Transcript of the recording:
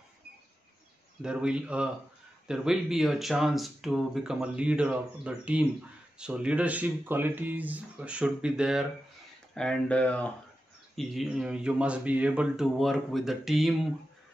There will be a chance to become a leader of the team. So leadership qualities should be there, and you must be able to work with the team.